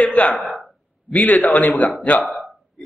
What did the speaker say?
Pegang? Bila tak berani pegang? Ya.